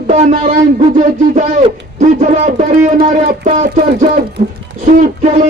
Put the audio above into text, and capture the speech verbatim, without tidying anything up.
नारायण गुजेची आहे. ती जबाबदारी येणाऱ्या पाच वर्षात सूट केली.